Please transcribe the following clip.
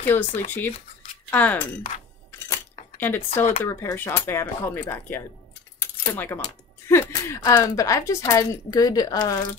Ridiculously cheap. And it's still at the repair shop. They haven't called me back yet. It's been like a month. But I've just had good